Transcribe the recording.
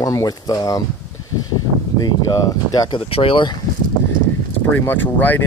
With the deck of the trailer. It's pretty much right